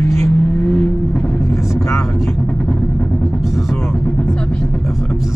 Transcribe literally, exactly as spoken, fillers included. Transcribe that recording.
Aqui, nesse carro aqui. Preciso. Sabe? Eu preciso.